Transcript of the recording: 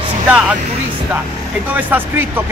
Si dà al turista e dove sta scritto che